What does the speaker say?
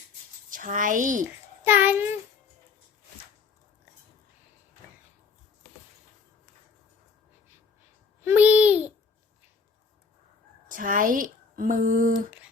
ใช้ ตัน มี ใช้มือ